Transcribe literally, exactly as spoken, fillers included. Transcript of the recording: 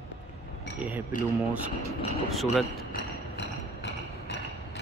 ये है blue mask, खूबसूरत।